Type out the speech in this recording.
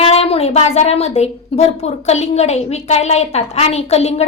उन्हाळ्यामुळे बाजारामध्ये भरपूर कलिंगडे विकायला येतात आणि कलिंगड.